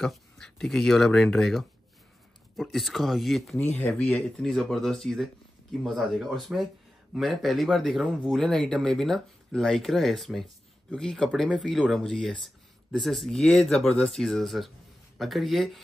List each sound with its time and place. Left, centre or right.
0.0 s speech: centre
3.5 s speech: left
4.0 s speech: centre